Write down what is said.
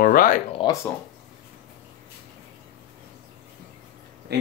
All right, awesome. And